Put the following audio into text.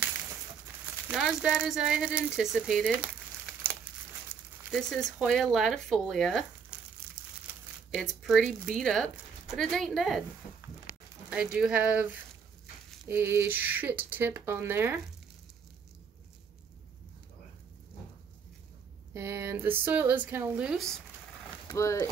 Not as bad as I had anticipated. This is Hoya latifolia. It's pretty beat up, but it ain't dead. I do have a shit tip on there. And the soil is kind of loose, but